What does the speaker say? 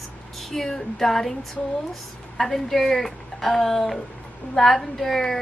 Cute dotting tools. Lavender.